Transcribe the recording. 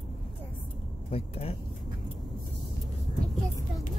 Yes. Like that? I kiss the